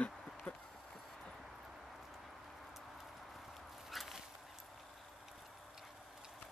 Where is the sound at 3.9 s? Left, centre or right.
Centre.